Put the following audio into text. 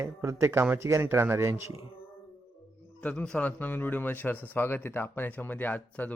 प्रत्येक कामाची गॅरंटी राहणार यांची. तर तुम सर्वांचं नवीन व्हिडिओमध्ये सहर्ष स्वागत आहे. तर आपण याच्यामध्ये आजचा जो